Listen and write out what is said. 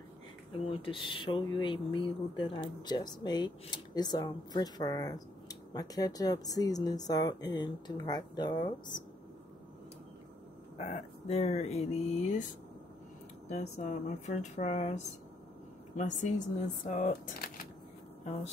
I'm going to show you a meal that I just made. It's French fries, my ketchup, seasoning salt, and 2 hot dogs. There it is. That's my French fries, my seasoning salt. I'll